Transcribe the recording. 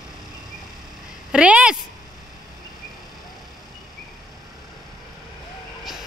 Race.